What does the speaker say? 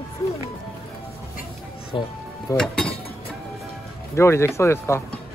そう、どうや。料理できそうですか？